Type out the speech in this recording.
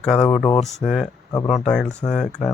கதவு டோர்ஸ், அப்புறம் டைல்ஸ்.